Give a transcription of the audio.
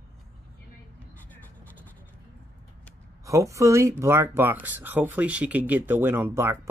Hopefully, Black Box. Hopefully, she could get the win on Black